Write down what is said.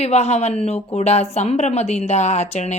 ವಿವಾಹವನ್ನು ಕೂಡ ಸಂಭ್ರಮದಿಂದ ಆಚರಣೆ.